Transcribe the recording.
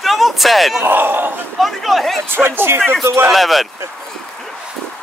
10. Only got hit 20th of the way. 11.